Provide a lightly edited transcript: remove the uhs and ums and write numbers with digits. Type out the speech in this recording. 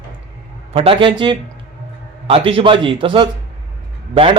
फटाक्यांची आतिषबाजी तसंच बँड.